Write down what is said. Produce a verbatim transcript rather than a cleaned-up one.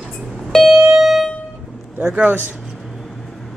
There it goes.